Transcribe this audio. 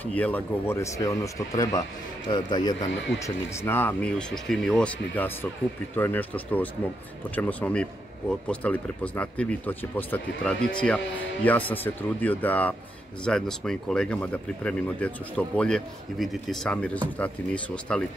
Jela govore sve ono što treba da jedan učenik zna. Mi u suštini osmi gastrokup i to je nešto što smo, po čemu smo mi postali prepoznatljivi, to će postati tradicija. Ja sam se trudio da zajedno s mojim kolegama da pripremimo decu što bolje i vidite sami, rezultati nisu ostali.